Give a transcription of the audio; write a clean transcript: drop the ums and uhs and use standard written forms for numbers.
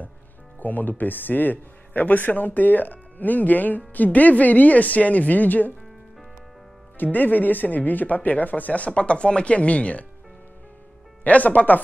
Como a do PC, é você não ter ninguém que deveria ser a Nvidia, para pegar e falar assim: essa plataforma aqui é minha. Essa plataforma